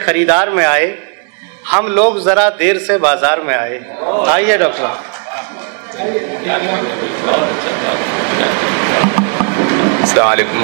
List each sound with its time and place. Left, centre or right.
0.0 s a man's voice: right